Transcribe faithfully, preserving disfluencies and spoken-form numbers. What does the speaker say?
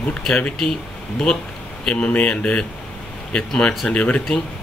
Good cavity, both M M A and uh, ethmoids and everything.